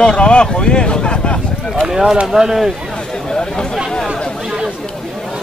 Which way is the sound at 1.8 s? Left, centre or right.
Right.